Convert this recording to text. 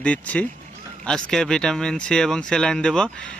দিচ্ছি। আজকে vitamin C এবং স্যালাইন দেব।